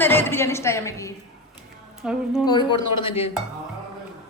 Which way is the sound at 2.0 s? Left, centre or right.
Centre.